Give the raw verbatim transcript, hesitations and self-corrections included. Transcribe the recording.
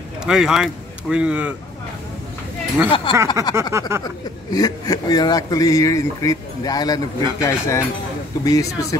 Hey, hi. We uh, We are actually here in Crete, in the island of Crete, guys, and to be specific.